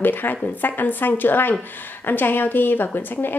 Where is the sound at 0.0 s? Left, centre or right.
Left.